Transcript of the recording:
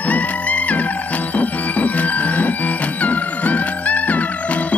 (no speech)